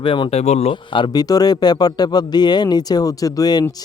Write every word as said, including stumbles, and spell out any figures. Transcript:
এমনটাই বললো। আর ভিতরে পেপার টেপার দিয়ে নিচে হচ্ছে দুই ইঞ্চি।